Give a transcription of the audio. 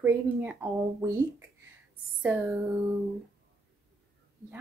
Craving it all week. So yeah.